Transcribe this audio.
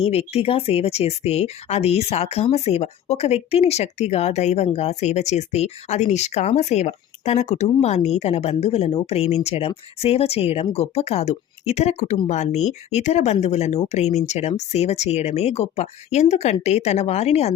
వ్యక్తిగా సేవ చేస్తే అది సాకామ సేవ. ఒక వ్యక్తిని శక్తిగా, దైవంగా సేవ చేస్తే అది నిష్కామ సేవ. తన కుటుంబాన్ని, తన బంధువులను ప్రేమించడం, సేవ చేయడం గొప్ప కాదు. ఇతర కుటుంబాన్ని, ఇతర బంధువులను ప్రేమించడం, సేవ చేయడమే గొప్ప. ఎందుకంటే తన వారిని.